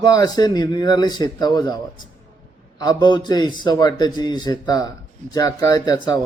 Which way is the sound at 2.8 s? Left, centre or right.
Centre.